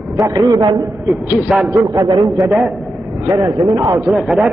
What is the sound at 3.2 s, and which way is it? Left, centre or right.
Speech, right.